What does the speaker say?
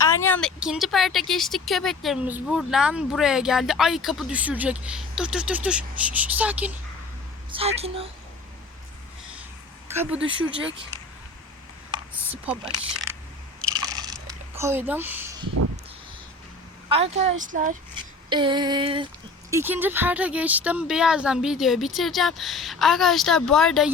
Aynı anda ikinci parta geçtik. Köpeklerimiz buradan buraya geldi. Ay, kapı düşürecek. Dur dur dur dur. Şş, şş, sakin. Sakin ol. Kapı düşürecek. Spa baş. Böyle koydum. Arkadaşlar, ikinci parta geçtim. Birazdan videoyu bitireceğim. Arkadaşlar, bu arada.